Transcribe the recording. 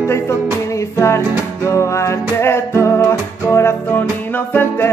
Te hizo utilizar, robarte todo, corazón inocente.